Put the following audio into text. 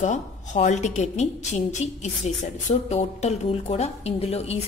Hall టికెట్ని చించి ఇసిరేశాడు. So total rule కూడా ఇందులో ఈ